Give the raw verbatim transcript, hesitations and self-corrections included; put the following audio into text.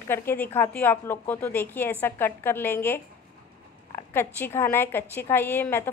करके दिखाती हूँ आप लोग को। तो देखिए ऐसा कट कर लेंगे। कच्ची खाना है कच्ची खाइए, मैं तो।